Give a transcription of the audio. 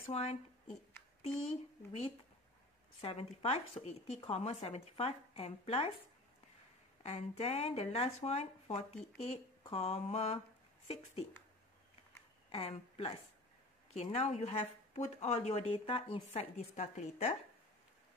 One, 80 with 75, so 80 comma 75 M plus. And then the last one, 48 comma 60 M plus. Okay, now you have put all your data inside this calculator.